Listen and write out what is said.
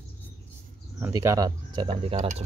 Anti karat, cat anti karat.